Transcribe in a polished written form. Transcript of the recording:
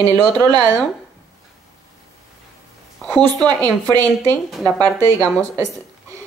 En el otro lado, justo enfrente, la parte, digamos,